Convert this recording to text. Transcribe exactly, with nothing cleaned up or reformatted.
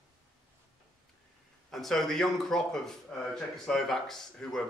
And so the young crop of uh, Czechoslovaks who were